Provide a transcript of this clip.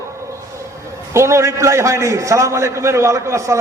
কোন রিপ্লাই হয়নি। সালাম আলাইকুমের ওয়ালাইকুম আসসালাম।